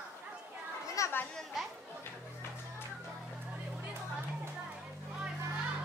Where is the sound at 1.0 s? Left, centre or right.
Left.